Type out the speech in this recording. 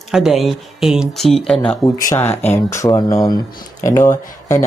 Adɛn nti na wotwaa ntorɔ no? Ɛno ɛna.